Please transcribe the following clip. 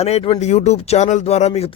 అనేటువంటి YouTube channel ద్వారా మీకు.